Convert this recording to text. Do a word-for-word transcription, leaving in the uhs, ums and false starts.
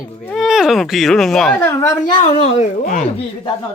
เอ้ยลูกพี่ลูกน้อง ทางว่ามันยาวเนาะเออโอ้ยพี่ไปตัดเนาะ